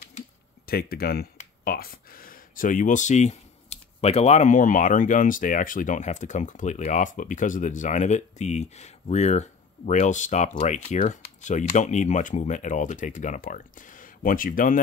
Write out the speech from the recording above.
Take the gun off. So you will see, like a lot of more modern guns, they actually don't have to come completely off, but because of the design of it, the rear rails stop right here. So you don't need much movement at all to take the gun apart. Once you've done that,